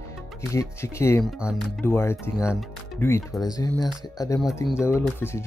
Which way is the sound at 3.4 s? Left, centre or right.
Left.